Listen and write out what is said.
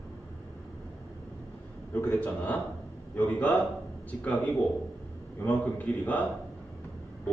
이렇게 됐잖아. 여기가 직각이고 요만큼 길이가.